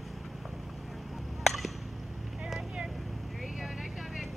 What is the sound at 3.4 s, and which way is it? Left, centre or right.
Vehicle, centre.